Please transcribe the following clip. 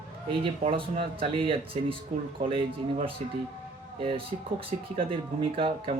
এই যে পড়াশোনা চালিয়ে যাচ্ছেন school, college, university, শিক্ষক শিক্ষিকাদের ভূমিকা কেমন?